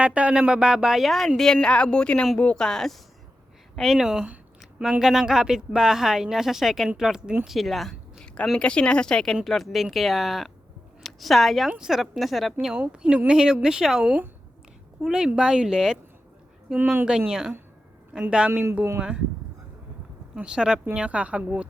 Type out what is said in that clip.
Taon na mababa yan, hindi yan aabutin ng bukas. Ayun o, mangga ng kapitbahay, nasa second floor din sila. Kami kasi nasa second floor din, kaya sayang, sarap na sarap niya oh. Hinog na hinog na siya oh. Kulay violet, yung mangga niya. Ang daming bunga. Ang sarap niya, kakagutom.